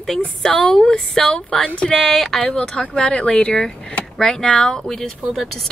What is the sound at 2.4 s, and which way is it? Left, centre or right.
Speech, centre.